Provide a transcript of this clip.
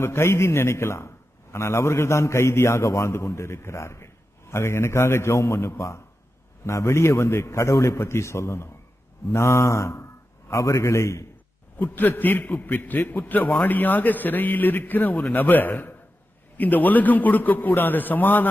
கைதின்னு நினைக்கலாம், ஆனால் அவர்கள் தான் கைதியாக வாழ்ந்து கொண்டிருக்கிறார்கள். ஆக எனக்காக ஜெபம் பண்ணுப்பா, நான் வெளியே வந்து கடவுளை பத்தி சொல்லணும். நான் அவர்களை குற்ற தீர்ப்பு பெற்று குற்றவாளியாக சிறையில் இருக்கிற ஒரு நபர் இந்த உலகம் கொடுக்கக்கூடாத சமாதானம்.